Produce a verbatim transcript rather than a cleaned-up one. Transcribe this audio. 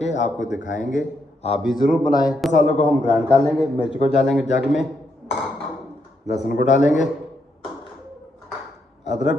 आपको दिखाएंगे, आप भी ज़रूर बनाएं। मसालों को हम ग्राइंड कर लेंगे। मिर्च को डालेंगे जग में, लहसुन को डालेंगे, अदरक।